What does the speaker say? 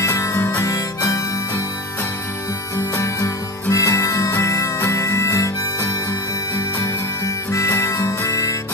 (no speech)